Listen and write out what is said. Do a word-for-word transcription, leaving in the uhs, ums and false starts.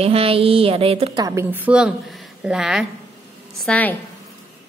hai y ở đây tất cả bình phương là sai.